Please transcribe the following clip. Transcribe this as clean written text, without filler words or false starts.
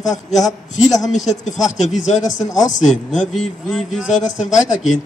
Viele haben mich jetzt gefragt, ja, wie soll das denn aussehen? Ne? Wie soll das denn weitergehen?